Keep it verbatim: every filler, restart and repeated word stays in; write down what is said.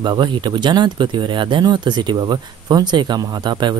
බව හිටපු ජනාධිපතිවරයා දැනුවත්ව සිටි බව ෆොන්සේකා මහතා පැවසීය.